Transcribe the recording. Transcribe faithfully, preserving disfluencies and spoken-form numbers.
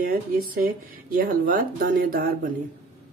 हैं जिससे यह हलवा दानेदार बने।